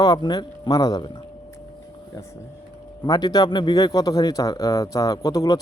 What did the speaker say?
আপনার মারা যাবে না। আছে। মাটিতে আপনি বিঘায় কতখানি কতগুলো?